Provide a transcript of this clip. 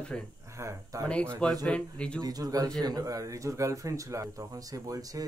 Friend, হ্যাঁ, মানে ex boyfriend রিজুর girlfriend ছিল। তখন সে বলছে।